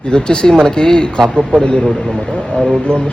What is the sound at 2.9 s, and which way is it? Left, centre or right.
Speech, left.